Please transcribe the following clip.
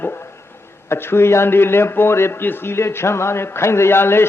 ပေါ့။ အခြွေအရံတွေလည်းပေါတယ်၊ ပစ္စည်းလည်းချမ်းသာတယ်၊ ခိုင်းစရာလည်း